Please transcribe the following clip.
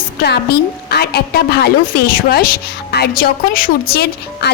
Scrubbing আর একটা ভালো face wash. আর যখন সূর্যের